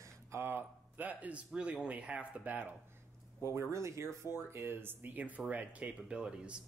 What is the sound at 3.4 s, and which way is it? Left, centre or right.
Speech, right.